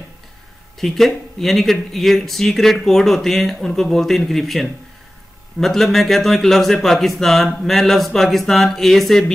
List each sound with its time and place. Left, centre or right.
0.7 s speech: centre